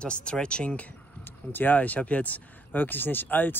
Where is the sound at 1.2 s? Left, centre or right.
Left.